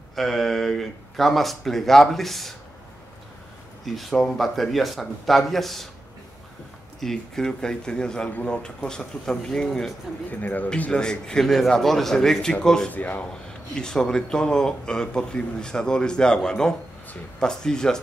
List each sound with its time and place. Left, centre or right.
0.1 s speech: centre
3.8 s speech: centre
7.0 s speech: centre
10.4 s speech: left
10.9 s speech: centre
12.9 s speech: left
13.3 s speech: centre